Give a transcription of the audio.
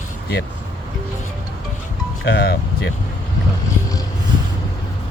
797 ครับ